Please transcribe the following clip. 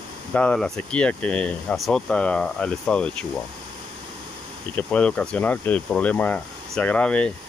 Dada la sequía que azota al estado de Chihuahua y que puede ocasionar que el problema se agrave.